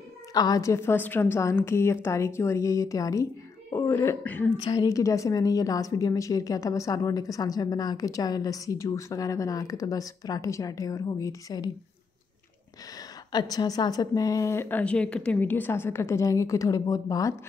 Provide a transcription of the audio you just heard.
आज फर्स्ट रमज़ान की इफ्तारी की हो रही है ये तैयारी। और सहरी की जैसे मैंने ये लास्ट वीडियो में शेयर किया था, बस आलू अंडे का सालन बना के, चाय, लस्सी, जूस वगैरह बना के, तो बस पराठे शराठे और हो गई थी सहरी। अच्छा, साथ साथ मैं शेयर करती हूँ वीडियो, साथ साथ करते जाएंगे कोई थोड़े बहुत बात।